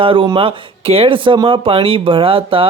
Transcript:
વિસ્તારોમાં કેડસમાં પાણી ભરાતા.